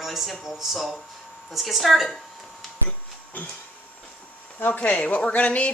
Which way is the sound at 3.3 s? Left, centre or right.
Left.